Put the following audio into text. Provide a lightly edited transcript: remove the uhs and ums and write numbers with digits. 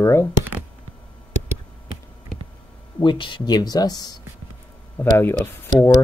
Which gives us a value of 4.